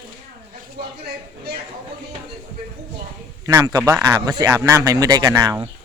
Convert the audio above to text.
น้ำก็บ่อาบ ว่าสิอาบน้ำให้มื้อใดก็หนาว